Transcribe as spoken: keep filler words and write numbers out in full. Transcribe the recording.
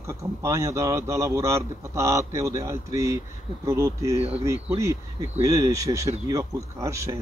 Campagna da, da lavorare di patate o di altri prodotti agricoli, e quelle le serviva col car.